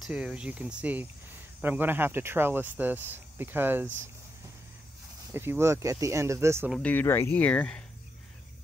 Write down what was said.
Too, as you can see. But I'm going to have to trellis this because if you look at the end of this little dude right here,